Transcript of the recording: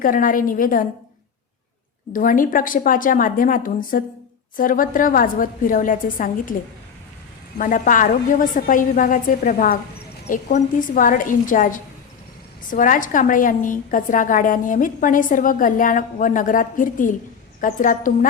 करणारे निवेदन ध्वनी प्रक्षेपाच्या माध्यमातून सर्वत्र वाजवत फिरवल्याचे सांगितले. मनपा आरोग्य व सफाई विभागाचे प्रभाग 29 वार्ड इन्चार्ज स्वराज कांबळे यांनी कचरा गाड्या नियमितपणे सर्व गल्ल्या व नगरात फिरतील, कचरा तुंबणार.